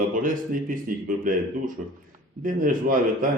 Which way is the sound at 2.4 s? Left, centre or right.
Right.